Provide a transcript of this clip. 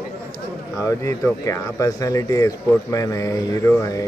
हाँ जी, तो क्या पर्सनालिटी है, स्पोर्टमैन है, हीरो है।